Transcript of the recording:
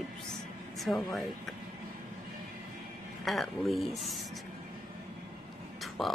To like at least 12.